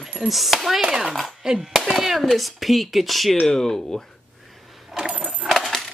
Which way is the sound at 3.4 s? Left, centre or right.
Centre.